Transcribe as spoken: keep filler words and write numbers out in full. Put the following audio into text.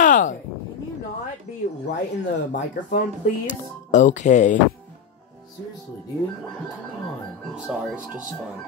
Okay, can you not be right in the microphone, please? Okay. Seriously, dude. Come on. I'm sorry, it's just fun.